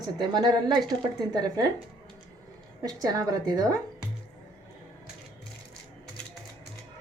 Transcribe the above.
ಅನ್ಸುತ್ತೆ. ಮನೆಯವರೆಲ್ಲ ಇಷ್ಟಪಟ್ಟು ತಿಂತಾರೆ ಫ್ರೆಂಡ್, ಅಷ್ಟು ಚೆನ್ನಾಗಿ ಬರುತ್ತೆ ಇದು.